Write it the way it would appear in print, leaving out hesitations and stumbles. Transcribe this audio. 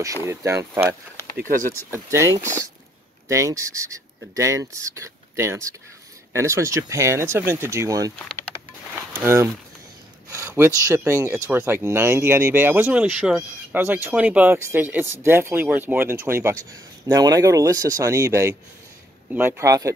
Negotiated down 5 because it's a Dansk, and this one's Japan. It's a vintagey one. With shipping, it's worth like 90 on eBay. I wasn't really sure. I was like 20 bucks. It's definitely worth more than 20 bucks. Now, when I go to list this on eBay, my profit